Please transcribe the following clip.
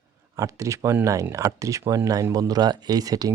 38.9, 38.9। বন্ধুরা, এই সেটিং।